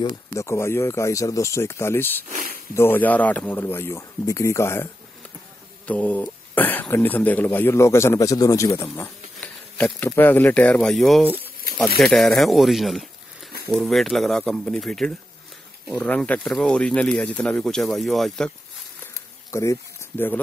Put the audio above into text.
देखो भाइयों, एक आइसर 241 2008 मॉडल भाइयों बिक्री का है। तो कंडीशन देख लो भाइयों, लोकेशन पे से दोनों चीज बताऊंगा। ट्रैक्टर पे अगले टायर भाइयों आधे टायर हैं ओरिजिनल, और वेट लग रहा कंपनी फिटेड, और रंग ट्रैक्टर पे ओरिजिनल ही है जितना भी कुछ है भाइयों आज तक करीब देख लो।